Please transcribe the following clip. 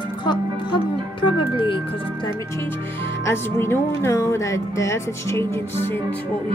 Probably because of climate change, as we know now that the earth is changing since what we